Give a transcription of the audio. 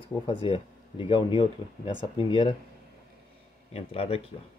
Que eu vou fazer? Ligar o neutro nessa primeira entrada aqui, ó.